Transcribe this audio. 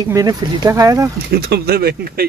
मैंने फजीता खाया था। तुमने।